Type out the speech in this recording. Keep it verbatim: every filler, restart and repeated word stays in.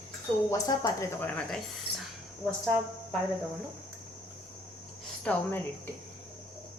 So ಹೊಸ ಪಾತ್ರೆ ತೊಗೊಳ್ಳೋಣ ಗೈಸ್. ಹೊಸ ಪಾತ್ರೆ ತೊಗೊಂಡು ಸ್ಟವ್ ಮೇಲೆ ಇಟ್ಟು.